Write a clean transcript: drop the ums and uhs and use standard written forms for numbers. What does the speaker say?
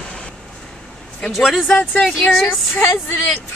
And what does that say, Future President.